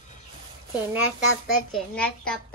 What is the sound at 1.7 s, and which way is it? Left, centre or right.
Speech, centre.